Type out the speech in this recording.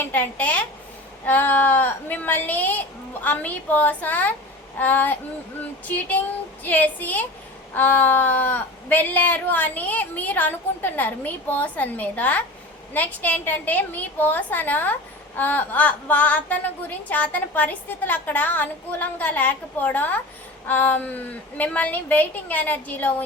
ఏంటంటే మిమ్మల్ని మీ person cheating చేసి వెళ్ళారు అని మీరు అనుకుంటున్నారు మీ పర్సన్ మీద. నెక్స్ట్ ఏంటంటే మీ పర్సన్ అతని గురించి, అతని పరిస్థితులు అక్కడ అనుకూలంగా లేకపోవడం మిమ్మల్ని వెయిటింగ్ ఎనర్జీలో.